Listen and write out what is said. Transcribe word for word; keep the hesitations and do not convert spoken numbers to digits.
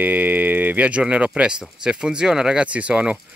E vi aggiornerò presto. Se funziona, ragazzi, sono